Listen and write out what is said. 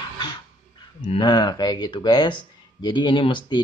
Nah, kayak gitu guys. Jadi ini mesti